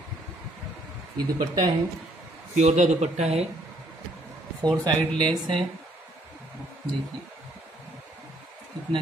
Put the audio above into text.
ये दुपट्टा है, प्योर का दुपट्टा है, 4 साइड लेस है। देखिए कितना।